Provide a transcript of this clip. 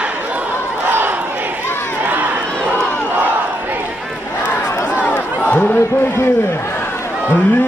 Гуляйпольці.